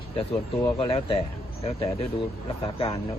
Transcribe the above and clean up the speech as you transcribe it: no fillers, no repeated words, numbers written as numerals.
แต่ส่วนตัวก็แล้วแต่ได้ดูรักษาการ